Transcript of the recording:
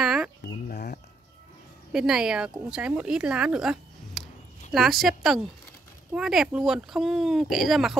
Lá. 4 lá. Bên này cũng cháy một ít lá nữa. Lá xếp tầng. Quá đẹp luôn, không kể ra mà không.